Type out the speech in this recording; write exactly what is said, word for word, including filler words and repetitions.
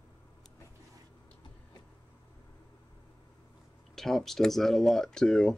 Topps does that a lot too.